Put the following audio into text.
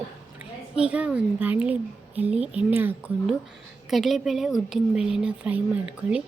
ಈಗ ಒಂದು ಬಾಣಲಿಯಲ್ಲಿ ಎಣ್ಣೆ ಹಾಕ್ಕೊಂಡು ಕಡಲೆಬೇಳೆ, ಉದ್ದಿನಬೇಳೆನ ಫ್ರೈ ಮಾಡ್ಕೊಳ್ಳಿ.